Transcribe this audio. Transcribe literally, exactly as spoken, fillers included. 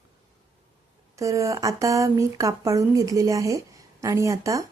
तर आता मी काप पाडून घेतलेले आहे आणि आता.